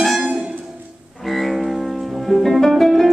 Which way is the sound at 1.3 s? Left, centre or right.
Centre.